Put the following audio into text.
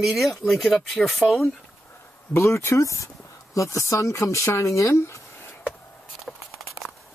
Media, link it up to your phone, Bluetooth, let the sun come shining in.